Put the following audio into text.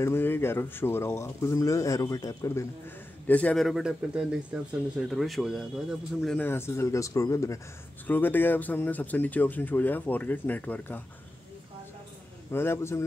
में एक arrow show हो रहा होगा, आपको सिंपली एरो पे टैप कर देना। जैसे आप एरो पे टैप करते हैं देखते हैं आप सामने सेंटर पे शो हो जाएगा। तो आपको सिंपली लेना यहाँ से हल्का स्क्रॉल कर देना। स्क्रॉल करते गए आप सामने सबसे नीचे ऑप्शन शो हो जाएगा फॉरगेट नेटवर्क का। बाद आपको सिंपली।